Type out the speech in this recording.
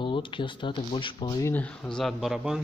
Лодки остаток больше половины. Зад барабан.